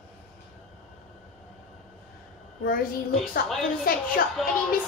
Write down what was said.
Rosie looks up for the set shot and he misses.